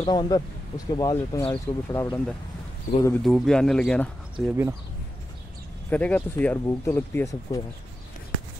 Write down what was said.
करता हूँ अंदर, उसके बाद लेता हूँ यार इसको भी फटाफट अंदर, because अभी धूप भी आने लगी है ना, तो ये भी ना करेगा तो सही यार, भूख तो लगती है सबको यार।